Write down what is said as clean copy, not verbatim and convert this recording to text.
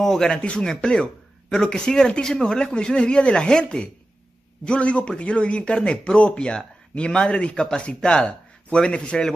Garantiza un empleo, pero lo que sí garantiza es mejorar las condiciones de vida de la gente. Yo lo digo porque yo lo viví en carne propia. Mi madre discapacitada fue beneficiaria del